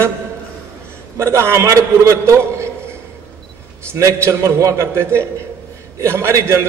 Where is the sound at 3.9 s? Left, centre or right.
Right.